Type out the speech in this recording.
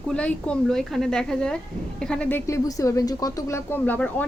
গুলাই কমলো এখানে দেখা যায়, এখানে দেখলে বুঝতে পারবেন যে কতগুলা কমলো। আবার।